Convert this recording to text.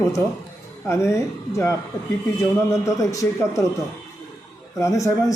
होतं आणि PP जेवणानंतर तर 171 होतं. राणेसाहेबांनी.